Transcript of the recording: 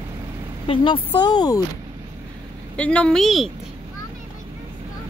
There's no food. There's no meat. Mommy,